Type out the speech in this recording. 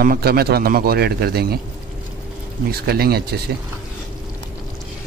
नमक कम है, थोड़ा नमक और ऐड कर देंगे। मिक्स कर लेंगे अच्छे से।